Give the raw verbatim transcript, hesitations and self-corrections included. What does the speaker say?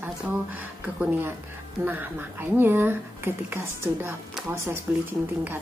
Atau kekuningan. Nah, makanya ketika sudah proses bleaching tingkat